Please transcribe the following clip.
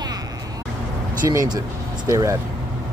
She means it. Stay rad.